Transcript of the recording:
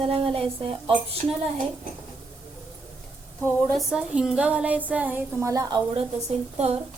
घालायचं आहे, ऑप्शनल आहे. थोडंसं हिंग घालायचं आहे तुम्हाला आवडत असेल तर.